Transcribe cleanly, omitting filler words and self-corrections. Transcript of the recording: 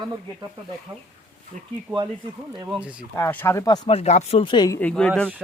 গেটআপটা দেখাও যে কি কোয়ালিটি ফুল এবং 5.5 মাস গাব চলছে। এই এটার।